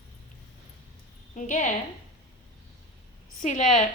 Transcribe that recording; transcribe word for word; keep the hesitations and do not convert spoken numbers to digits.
இங்கே சில.